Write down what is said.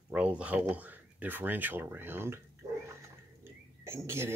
Roll the whole differential around and get